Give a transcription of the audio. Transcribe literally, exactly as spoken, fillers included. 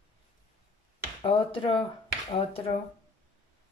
Otro, otro.